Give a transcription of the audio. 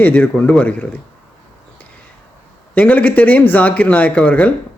எதிர்கொண்டு வருகிறது. எங்களுக்கு தெரியும், ஜாக்கிர் நாயக் அவர்கள்